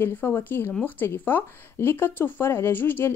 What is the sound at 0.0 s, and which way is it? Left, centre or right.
Speech, left.